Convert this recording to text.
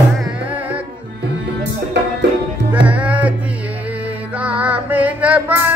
कह दिए राम ने।